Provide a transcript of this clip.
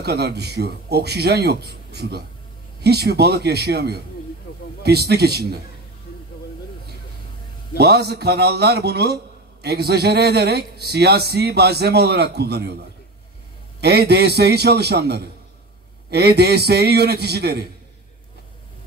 Kadar düşüyor. Oksijen yok suda. Hiçbir balık yaşayamıyor. Pislik içinde. Bazı kanallar bunu egzajere ederek siyasi malzeme olarak kullanıyorlar. Ey DSİ çalışanları, ey DSİ yöneticileri,